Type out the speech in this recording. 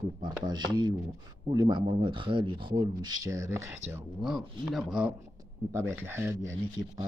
ويبارطاجي، واللي ما عمره ما دخل يدخل ويشترك حتى هو الا بغى. من طبيعة الحال يعني كيبقى.